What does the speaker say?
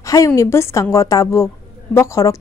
Hayungni bwskango tabuk bokhorok.